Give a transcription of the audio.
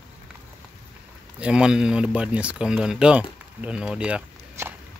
Yeah, man, know the badness come down. Don't know there.